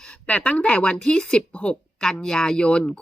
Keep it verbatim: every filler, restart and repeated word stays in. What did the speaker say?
แต่ตั้งแต่วันที่ สิบหก กันยายน